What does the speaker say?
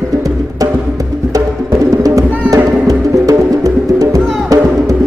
(no speech)